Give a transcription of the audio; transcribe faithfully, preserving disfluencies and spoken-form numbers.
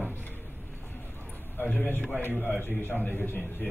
呃，这边是关于呃这个项目的一个简介。